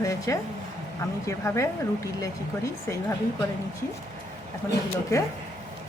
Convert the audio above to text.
হয়েছে। আমি যেভাবে রুটির লেচি করি সেইভাবেই করে নিচ্ছি। এখন এগুলোকে